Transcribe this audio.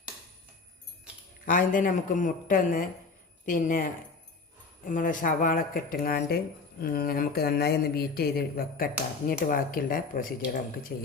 ആദ്യം തന്നെ നമുക്ക് മുട്ട ഒന്ന് പിന്നെ നമ്മൾ സവാളൊക്കെ ഇട്ടുങ്ങാണ്ട് നമുക്ക് നന്നായി ഒന്ന് ബീറ്റ് ചെയ്ത് വെക്കട്ടെ. എന്നിട്ട് ബാക്കിയുള്ള പ്രൊസീജിയർ നമുക്ക് ചെയ്യാം.